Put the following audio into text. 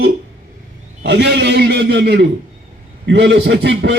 అదే రాహుల్ గాంధీ అన్నాడు. ఇవాళ సచిన్.